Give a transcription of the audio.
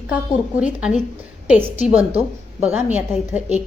इतका कुरकुरीत आणि टेस्टी बनतो. बघा, मी आता इथं एक